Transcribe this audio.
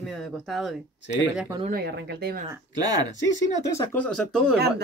Medio de costado, te peleas con uno y arranca el tema. Claro, sí, no, todas esas cosas, o sea, todo.